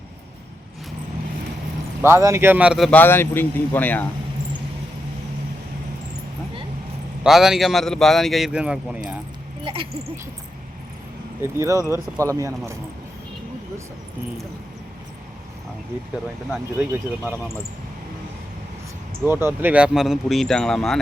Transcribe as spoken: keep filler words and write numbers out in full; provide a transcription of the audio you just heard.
பாதாணிக்காய் மரத்தில் பாதாணி பிடிங்கி திங்க போனியா? பாதாணிக்காய் மரத்தில் பாதாணிக்காய் இருக்குன்னு பார்க்க போனியா? இல்லை. இது இருபது வருஷம் பழமையான மரம். இருபது வருஷம். ம். வீட்டுக்கார் வாங்கிட்டு வந்து அஞ்சு ரூபாய்க்கு வச்சது மரமாக அது. ரோட்டோரத்துலேயே வேப்ப மரம் பிடுங்கிட்டாங்களாமா.